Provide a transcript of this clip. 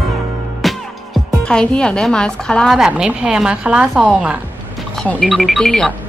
ใครที่อยากได้มาสคาร่าแบบไม่แพงมาสคาร่าซองอะของ InBeauty อะ